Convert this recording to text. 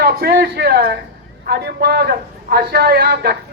अपयशी आहे. आणि मग अशा या घटना.